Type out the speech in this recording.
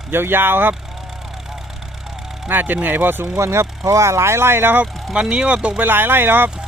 ยาวๆครับ น่าจะเหนื่อยพอสมควรครับ เพราะว่าหลายไร่แล้วครับ วันนี้ก็ตกไปหลายไร่แล้วครับ